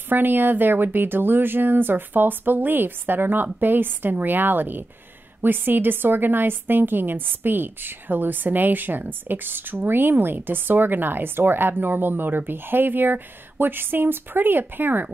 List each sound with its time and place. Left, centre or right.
0.1 s a woman's voice: right